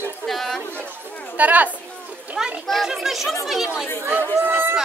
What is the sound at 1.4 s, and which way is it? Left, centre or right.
Speech, right.